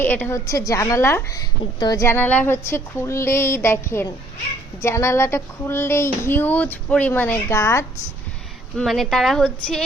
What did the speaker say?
এটা হচ্ছে জানালা। তো জানালা হচ্ছে খুললেই দেখেন, জানালাটা খুললেই হিউজ পরিমাণে গাছ, মানে তারা হচ্ছে।